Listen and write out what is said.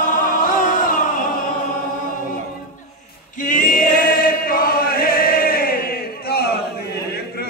କିଏ କହେ ତତେ।